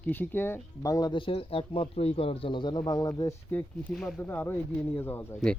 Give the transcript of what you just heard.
কৃষিকে বাংলাদেশের একমাত্র করার জন্য, যেন বাংলাদেশকে কৃষির মাধ্যমে আরো এগিয়ে নিয়ে যাওয়া যায়।